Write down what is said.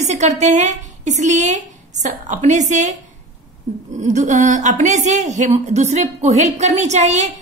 से करते हैं, इसलिए अपने से दूसरे को हेल्प करनी चाहिए।